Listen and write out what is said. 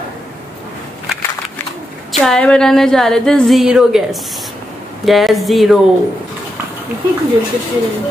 चाय बनाने जा रहे थे, zero gas, gas zero.